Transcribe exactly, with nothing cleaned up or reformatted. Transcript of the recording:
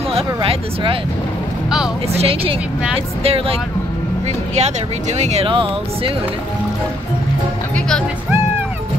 We'll ever ride this ride. Oh, it's changing. It's they're like, re yeah, they're redoing it all soon. I'm gonna go this.